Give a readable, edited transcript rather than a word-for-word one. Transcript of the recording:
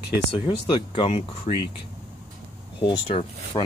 Okay, so here's the Gum Creek holster front.